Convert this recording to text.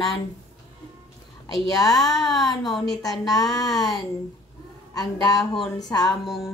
Ayan, mao ni tanan ang dahon sa among.